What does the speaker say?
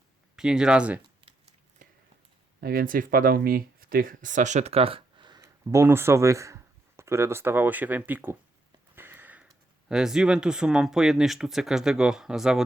5 razy. Najwięcej wpadał mi w tych saszetkach bonusowych, które dostawało się w Empiku. Z Juventusu mam po jednej sztuce każdego zawodnika.